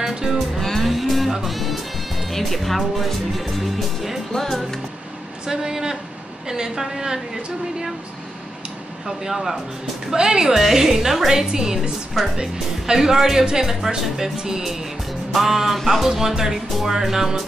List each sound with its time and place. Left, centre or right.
0.0 s music: centre
0.6 s music: centre
2.3 s speech: centre
4.3 s speech: centre
5.5 s speech: centre
9.0 s speech: centre
10.1 s a woman's voice: right
10.4 s speech: centre